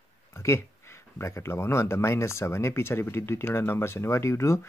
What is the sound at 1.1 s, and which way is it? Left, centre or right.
Speech, left.